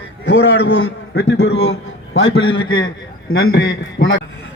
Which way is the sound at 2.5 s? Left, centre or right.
Centre.